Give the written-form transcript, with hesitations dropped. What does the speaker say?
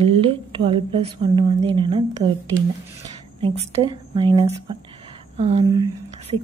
12 12 plus 1 வந்து என்னென்னா 13. Next minus 1. 6.